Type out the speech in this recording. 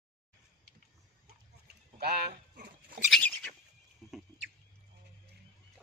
Buka.